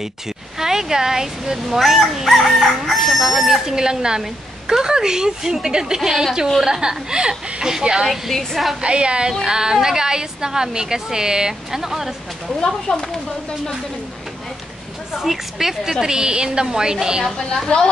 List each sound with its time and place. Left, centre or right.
0.6 s a woman's voice: centre
8.1 s a woman's voice: centre
8.8 s a woman's voice: right; by 12.1 s centre
12.5 s speech: left
15.2 s a woman's voice: centre
17.4 s a woman's voice: centre